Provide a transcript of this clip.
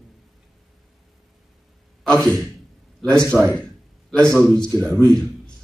Okay, let's try it. Let's all read together. Read.